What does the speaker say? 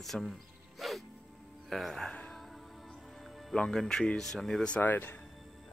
Some longan trees on the other side.